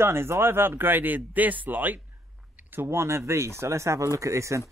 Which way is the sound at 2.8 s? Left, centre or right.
Right.